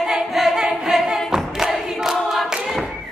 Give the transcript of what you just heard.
Hey, hey, hey, hey, hey, gotta keep on walking.